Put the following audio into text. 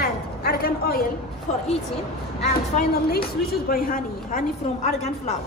And argan oil for eating, and finally sweetened by honey, honey from argan flower.